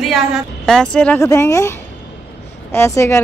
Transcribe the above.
ऐसे रख देंगे, ऐसे कर।